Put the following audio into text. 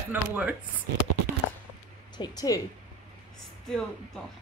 No words. Take two. Still don't.